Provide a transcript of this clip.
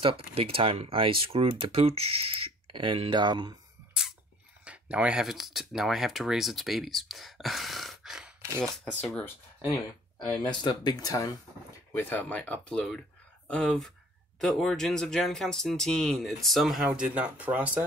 Up big time. I screwed the pooch, and now I have to raise its babies. Ugh, that's so gross. Anyway, I messed up big time with my upload of the origins of John Constantine. It somehow did not process.